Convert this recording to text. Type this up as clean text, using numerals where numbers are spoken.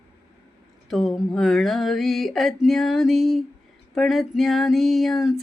तो म्हणवी अज्ञानी, पण ज्ञानी यांचा.